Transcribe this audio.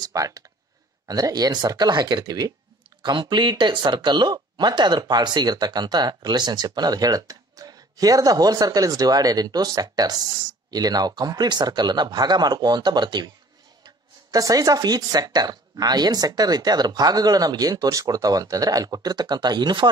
Part. ಅಂದರೆ ಏನು circle ಹಾಕಿರ್ತೀವಿ, ಕಂಪ್ಲೀಟ್ ಸರ್ಕಲ್ಲು ಮತ್ತೆ ಅದ್ರ ಪಾರ್ಟ್ಸಿಗೆ ಇರ್ತಕ್ಕಂಥ ರಿಲೇಶನ್ಶಿಪ್ ಅನ್ನು ಅದು ಹೇಳುತ್ತೆ. Here the whole circle is divided into sectors. ಇಲ್ಲಿ ನಾವು ಕಂಪ್ಲೀಟ್ ಸರ್ಕಲ್ ಅನ್ನ ಭಾಗ ಮಾಡ್ಕೊಂತ ಬರ್ತೀವಿ. The size of each sector, ಆ ಏನು ಸೆಕ್ಟರ್ ಐತೆ ಅದರ ಭಾಗಗಳು ನಮ್ಗೆ ಏನು ತೋರಿಸ್ಕೊಡ್ತಾವ ಅಂತಂದ್ರೆ ಅಲ್ಲಿ ಕೊಟ್ಟಿರ್ತಕ್ಕಂಥ.